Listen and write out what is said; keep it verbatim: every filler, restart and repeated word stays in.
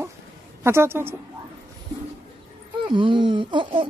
हाचो हाचो हाचो.